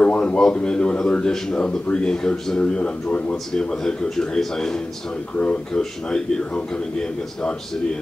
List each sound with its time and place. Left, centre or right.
0.0 s a sound: left
0.6 s a man's voice: centre
3.5 s speech: centre
5.3 s a man's voice: left
5.7 s a man's voice: centre